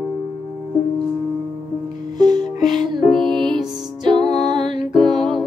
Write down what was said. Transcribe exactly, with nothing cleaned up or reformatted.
Or at least don't go.